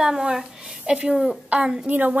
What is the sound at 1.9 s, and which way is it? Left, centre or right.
Speech, right.